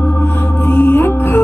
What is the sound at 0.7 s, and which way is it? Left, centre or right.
Music, left.